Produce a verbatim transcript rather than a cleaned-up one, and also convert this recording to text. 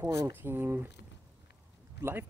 Quarantine life.